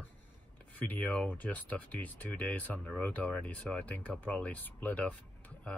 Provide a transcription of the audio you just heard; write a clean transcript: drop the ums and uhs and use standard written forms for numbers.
Video just of these 2 days on the road already, so I think I'll probably split up.